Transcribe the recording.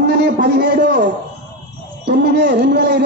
17/9/2020.